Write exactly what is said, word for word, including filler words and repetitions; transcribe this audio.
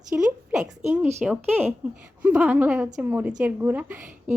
Chilli flakes ইংলিশে, ওকে, বাংলায় হচ্ছে মরিচের গুঁড়া।